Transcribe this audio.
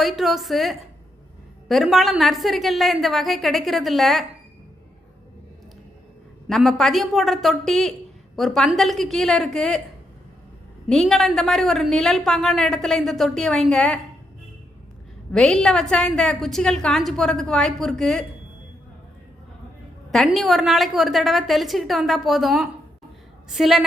White rose பெரும்பாலும் நர்சரிகளில் இந்த வகை கிடைக்கிறதில்ல. நம்ம பதியம் போடுற தொட்டி ஒரு பந்தலுக்கு கீழே இருக்குது. நீங்களும் இந்த மாதிரி ஒரு நிழல் பாங்கான இடத்துல இந்த தொட்டியை வைங்க. வெயிலில் வச்சா இந்த குச்சிகள் காஞ்சி போகிறதுக்கு வாய்ப்பு இருக்குது. தண்ணி ஒரு நாளைக்கு ஒரு தடவை தெளிச்சுக்கிட்டு வந்தால் போதும். சில.